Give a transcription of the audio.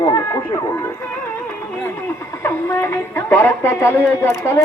খসে পড়লো। তারেকটা চালিয়ে যাক, চালিয়ে।